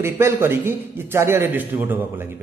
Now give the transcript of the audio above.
ରିପେଲ୍ କରିକି ଇଏ ଚାରିଆଡ଼େ ଡିଷ୍ଟ୍ରିବ୍ୟୁଟ୍ ହେବାକୁ ଲାଗିବେ।